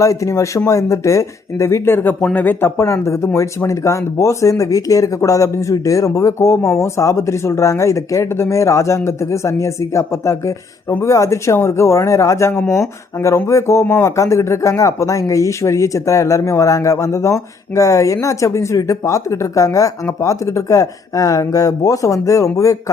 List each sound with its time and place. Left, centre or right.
0.0 s speech: left